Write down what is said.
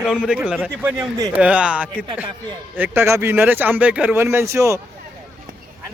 Ground मध्ये खेळणार आहे. किती पण येऊन दे. हा, एकटा काफी, Naresh Ambekar, one man show.